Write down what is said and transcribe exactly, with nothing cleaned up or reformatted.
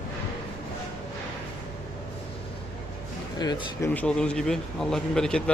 Evet, görmüş olduğunuz gibi Allah bin bereket versin.